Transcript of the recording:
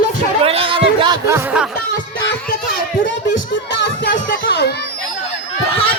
আস্তে আস্তে খাও, পুরো বিস্কুটটা আস্তে আস্তে খাও।